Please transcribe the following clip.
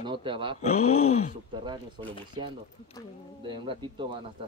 Cenote abajo, subterráneo, solo buceando. De un ratito van a estar.